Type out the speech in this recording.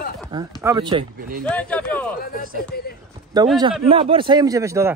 آ بچه. در اونجا نه، برو سعی میجه بش دادا.